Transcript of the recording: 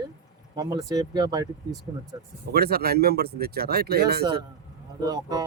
మమ్మల్ని సేఫ్గా బయటకు తీసుకుని వచ్చారు సార్. ఒకటే సార్ 9 మెంబర్స్ తెచ్చారా ఇట్లా? Yes, sir. అది ఒక.